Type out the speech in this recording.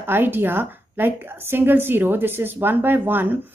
Idea like single 0, this is 1 by 1.